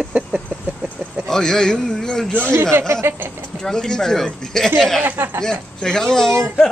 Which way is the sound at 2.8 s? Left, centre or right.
Right.